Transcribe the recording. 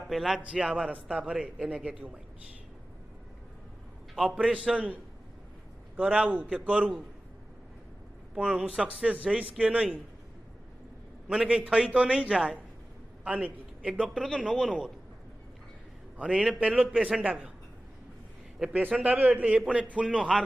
પહેલા જ જે આવા રસ્તા ભરે એ નેગેટિવ માઇન્ડ છે. ઓપરેશન કરાવવું કે કરવું, પણ હું સક્સેસ જઈશ કે નહીં, મને કંઈ થઈ તો નહીં જાય, આ નેગેટિવ. એક ડૉક્ટર હતો, નવો નવો હતો, અને એને પહેલો જ પેશન્ટ આવ્યો. એ પેશન્ટ આવ્યો એટલે એ પણ એક ફૂલનો હાર.